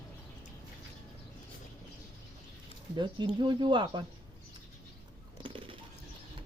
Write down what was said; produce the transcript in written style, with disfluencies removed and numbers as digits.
เดี๋ยวกินยั่วๆก่อน